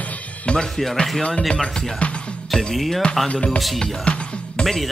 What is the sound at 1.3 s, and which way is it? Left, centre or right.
Speech, centre.